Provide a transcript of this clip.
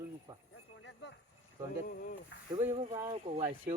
नका. तोंडात. हे बघ, हे बघ, वाव, शेव.